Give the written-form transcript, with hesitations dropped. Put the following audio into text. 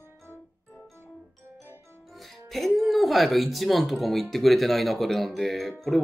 天皇杯が1番とかも言ってくれてない中でなんで、これ。